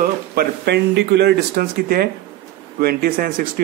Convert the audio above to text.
Perpendicular distance किती आहे? 20 sine 60.